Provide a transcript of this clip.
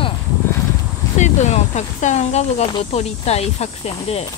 水分をたくさんガブガブ取りたい作戦で。